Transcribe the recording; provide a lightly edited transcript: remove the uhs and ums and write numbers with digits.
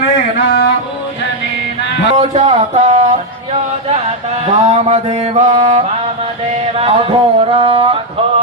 పూజనేన జాత వామదేవ వామదేవ అఘోర.